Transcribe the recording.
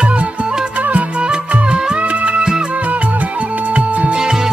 (no speech)